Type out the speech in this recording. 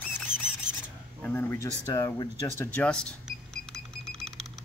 And then we just would just adjust.